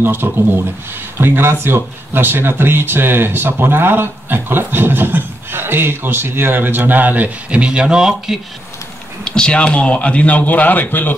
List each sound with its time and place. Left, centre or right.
0.0 s speech: right; by 8.4 s centre
9.2 s a man's voice: centre; by 11.1 s left